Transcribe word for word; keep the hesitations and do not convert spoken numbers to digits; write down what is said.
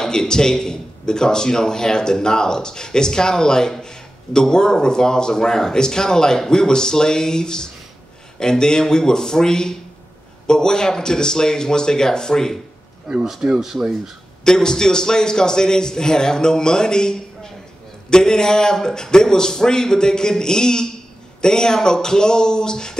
You get taken because you don't have the knowledge. It's kind of like the world revolves around. It's kind of like we were slaves and then we were free. But what happened to the slaves once they got free? They were still slaves. They were still slaves because they didn't have no money. They didn't have, they was free, but they couldn't eat. They didn't have no clothes.